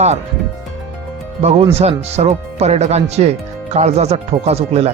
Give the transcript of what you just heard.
बघून सन सर्व पर्यटकांचे काळजाचा ठोका चुकलेला आहे.